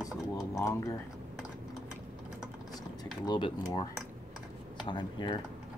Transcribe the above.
It's a little longer. It's going to take a little bit more time here.